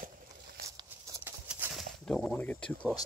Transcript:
Don't want to get too close.